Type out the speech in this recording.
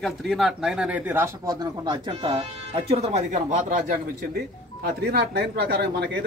309 అనేది రాష్ట్ర ప్రభుత్వానికి ఉన్న అత్యున్నతమ అధికారం భారత రాజ్యాంగం ఇచ్చింది. ఆ 309 ప్రకారం మనకి.